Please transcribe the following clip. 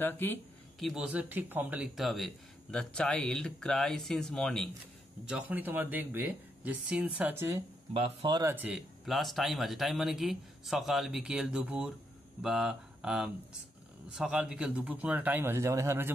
কি কি বসে ঠিক ফর্মটা লিখতে হবে। The child cry since morning. যখনই তোমরা দেখবে যে সিন্স আছে বা ফর আছে প্লাস টাইম আছে, টাইম মানে কি সকাল বিকেল দুপুর বা সকাল বিকেল দুপুর কোনো একটা টাইম আছে, যেমন এখানে রয়েছে।